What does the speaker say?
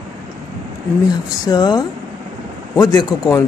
उम्मी हफ्सा, वो देखो कौन।